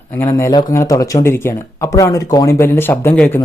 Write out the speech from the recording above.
അങ്ങനെ നിലമൊക്കെ ഇങ്ങനെ തുടച്ചുകൊണ്ടിരിക്കുകയാണ്. അപ്പോഴാണ് ഒരു കോണിംഗ് ബെല്ലിന്റെ ശബ്ദം കേൾക്കുന്നത്.